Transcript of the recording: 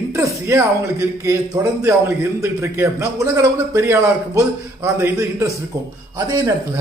Interest ஏன் அவங்களுக்கு இருக்கு, தொடர்ந்து அவங்களுக்கு இருந்துகிட்டு இருக்கு அப்படின்னா, உலக அளவில் பெரிய ஆளாக இருக்கும்போது அந்த இது இன்ட்ரெஸ்ட் இருக்கும். அதே நேரத்தில்.